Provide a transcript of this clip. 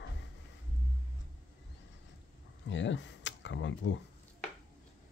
Yeah, come on, blue.